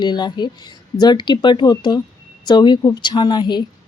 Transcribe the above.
आहे. झटकीपट होतं, चवही खूप छान आहे.